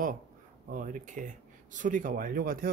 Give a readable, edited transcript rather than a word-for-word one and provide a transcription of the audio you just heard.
이렇게 수리가 완료가 되어.